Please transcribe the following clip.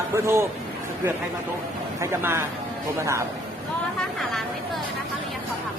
เบอร์โทรเผื่อใครมาโทรใครจะมาโทรมาถาม ก็ถ้าหาร้านไม่เจอนะคะหรืออยากสอบถาม